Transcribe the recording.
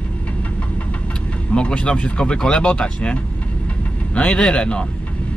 Mogło się tam wszystko wykolebotać, nie? No i tyle, no.